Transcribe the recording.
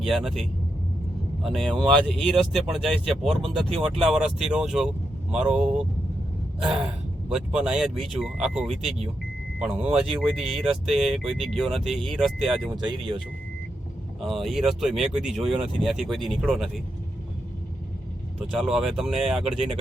ગયા નથી. અને હું આજ એ રસ્તે પણ જઈશ જે પોરબંદરથી હું આટલા વર્ષથી રહું છું. મારો બચપન અહીંયા જ બીચું આખું વીતી ગયું, પણ હું હજી કોઈ દી એ રસ્તે કોઈ દી ગયો નથી. એ રસ્તે આજે હું જઈ રહ્યો છું. એ રસ્તો મેં કોઈ દી જોયો નથી, ત્યાંથી કોઈ દી નીકળ્યો નથી. તો ચાલો, હવે તમને આગળ જઈને.